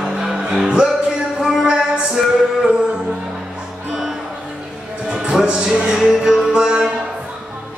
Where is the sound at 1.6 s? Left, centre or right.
Right.